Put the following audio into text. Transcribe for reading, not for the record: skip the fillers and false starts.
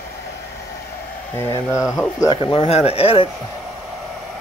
And hopefully I can learn how to edit.